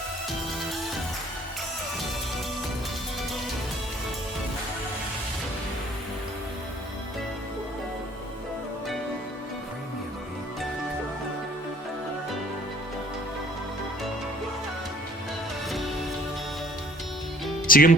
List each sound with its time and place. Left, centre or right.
17.7 s speech: left